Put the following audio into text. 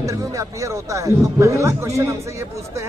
Interview में appear होता है तो पहला क्वेश्चन हमसे ये पूछते हैं।